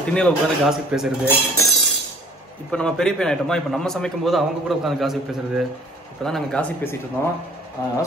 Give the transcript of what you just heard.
திண்ணையில் உட்காந்து காசிப் பேசுறது. இப்போ நம்ம பெரிய பையன் ஆகிட்டோமா, இப்போ நம்ம சமைக்கும் போது அவங்க கூட உட்காந்து காசிப் பேசுறது. இப்போ தான் நாங்கள் காசிப் பேசிகிட்டு இருந்தோம். அதனால.